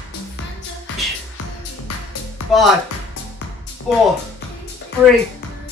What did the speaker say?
5, 4, 3,